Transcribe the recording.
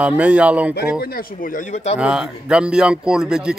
Meŋ ye a loŋ ko Gambiyankoolu be jiki.